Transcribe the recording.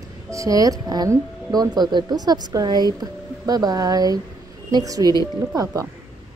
Share and don't forget to subscribe. Bye bye. Next வீடியோவில் பார்ப்போம்.